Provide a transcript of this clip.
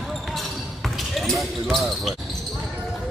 I'm actually live right.